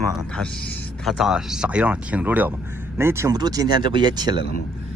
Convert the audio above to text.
嘛，他咋啥样？听着了吗？那你听不住，今天这不也起来了吗？